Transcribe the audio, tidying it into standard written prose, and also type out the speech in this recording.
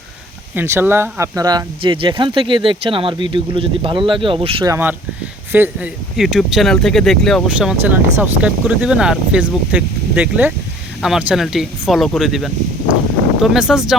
ইনশাল্লাহ আপনারা যে যেখান থেকে দেখছেন আমার ভিডিওগুলো যদি ভালো লাগে অবশ্যই আমার ইউটিউব চ্যানেল থেকে দেখলে অবশ্যই আমার চ্যানেলটি সাবস্ক্রাইব করে দিবেন, আর ফেসবুক থেকে দেখলে আমার চ্যানেলটি ফলো করে দিবেন। তো মেসার্স।